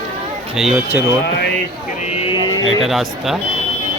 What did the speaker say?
এই হচ্ছে রোড, এটা রাস্তা।